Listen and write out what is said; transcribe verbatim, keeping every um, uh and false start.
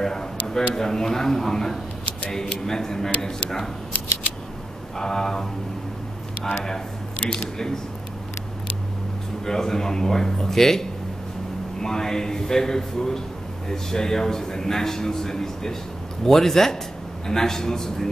Uh, my parents are Mona and Muhammad. They met and married in Sudan. Um, I have three siblings, two girls and one boy. Okay. My favorite food is shaya, which is a national Sudanese dish. What is that? A national Sudanese.